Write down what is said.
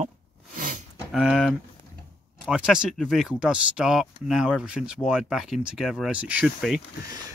I've tested the vehicle does start now, everything's wired back in together as it should be.